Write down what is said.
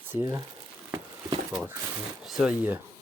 От, все є.